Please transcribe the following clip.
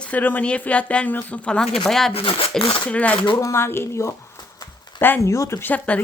Sırrımı niye fiyat vermiyorsun falan diye bayağı bir eleştiriler, yorumlar geliyor. Ben YouTube şartları